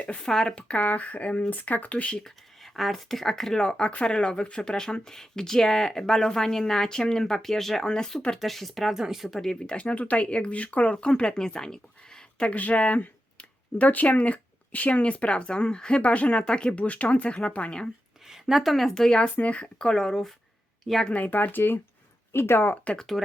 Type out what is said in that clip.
Farbkach z Kaktusik Art, tych akwarelowych, przepraszam, gdzie malowanie na ciemnym papierze, one super też się sprawdzą i super je widać. No tutaj, jak widzisz, kolor kompletnie zanikł. Także do ciemnych się nie sprawdzą, chyba że na takie błyszczące chlapania. Natomiast do jasnych kolorów jak najbardziej i do tektury.